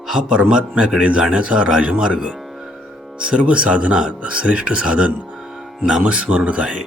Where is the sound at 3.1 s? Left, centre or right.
Right.